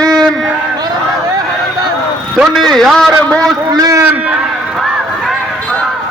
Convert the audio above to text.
দুনিয়ার মুসলিম।